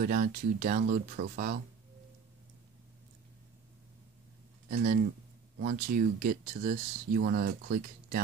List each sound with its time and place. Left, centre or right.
0.0 s speech: right
4.6 s speech: right